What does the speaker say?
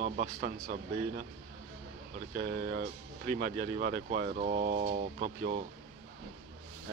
Abbastanza bene, perché prima di arrivare qua ero proprio.